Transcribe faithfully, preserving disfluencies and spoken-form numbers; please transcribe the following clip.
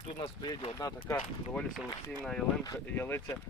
Тут у нас стоїть одна така доволі селекційна ялинка, ялиця.